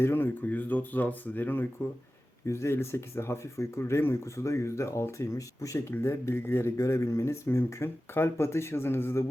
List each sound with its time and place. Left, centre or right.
0.0 s speech: left
2.5 s speech: left
5.9 s speech: left
6.7 s speech: left